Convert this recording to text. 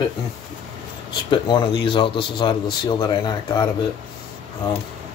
Spitting one of these out. This is out of the seal that I knocked out of it.